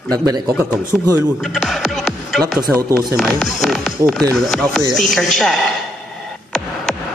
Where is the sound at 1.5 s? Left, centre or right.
Centre.